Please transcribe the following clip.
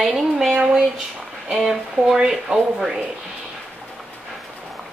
Remaining manwich and pour it over it.